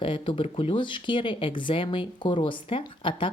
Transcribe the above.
Туберкульоз шкіри, екземи, корости, а також